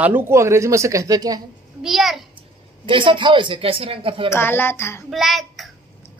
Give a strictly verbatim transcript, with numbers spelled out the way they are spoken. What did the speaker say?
भालू को अंग्रेजी में से कहते क्या है? बियर। कैसा था वैसे, कैसे रंग का था? काला था। ब्लैक।